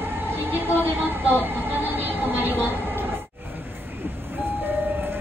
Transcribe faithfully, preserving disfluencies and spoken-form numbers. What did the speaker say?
新宿を出ますと中野に停まります。